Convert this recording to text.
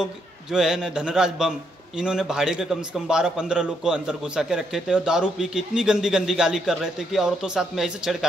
जो है ना धनराज बम, इन्होंने भाड़े के कम से कम 12-15 लोग को अंदर घुसा के रखे थे और दारू पी के इतनी गंदी गंदी गाली कर रहे थे कि औरतों साथ में ऐसे छेड़खानी।